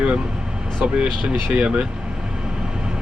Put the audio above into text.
Sobie jeszcze nie siejemy.